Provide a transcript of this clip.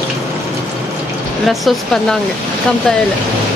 La sauce panang, quant à elle.